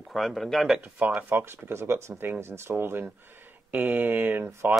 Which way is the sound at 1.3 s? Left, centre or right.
Right.